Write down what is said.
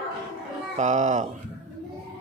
Ta.